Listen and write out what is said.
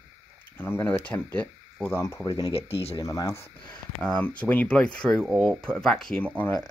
And I'm going to attempt it, although I'm probably going to get diesel in my mouth. So when you blow through or put a vacuum on a